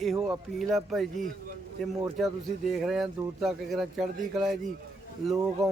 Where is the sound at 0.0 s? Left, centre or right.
Centre.